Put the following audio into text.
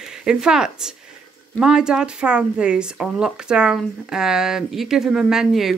In fact, my dad found these on lockdown. You give him a menu.